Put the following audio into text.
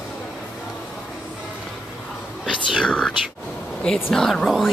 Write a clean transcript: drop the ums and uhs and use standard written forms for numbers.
It's huge. It's not rolling.